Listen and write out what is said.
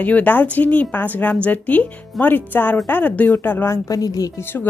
यो दालचिनी 5 ग्राम जति, मरिच 4वटा र 2वटा ल्वाङ पनि लिएकी छु।